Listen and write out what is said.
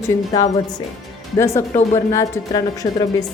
ચિંતા વધશે. 10 ઓક્ટોબરના ચિત્રા નક્ષત્ર.